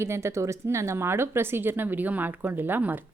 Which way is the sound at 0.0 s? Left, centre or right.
Right.